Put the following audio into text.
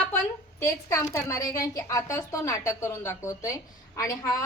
आपण तेच काम करणार आहे, कारण की आताच तो नाटक करून दाखवतोय आणि हा.